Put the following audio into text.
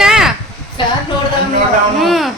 ಹ್ಞೂ.